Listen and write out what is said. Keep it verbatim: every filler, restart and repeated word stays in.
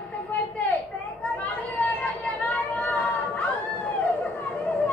¡Fuerte! ¡María, que llegamos!